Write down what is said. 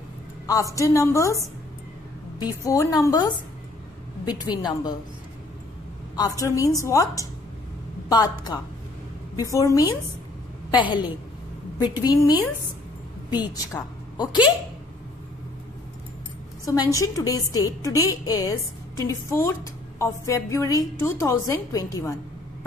After numbers, before numbers, between numbers. After means what? बाद का. Before means पहले. Between means बीच का. Okay? So mention today's date. Today is 24th of February 2021.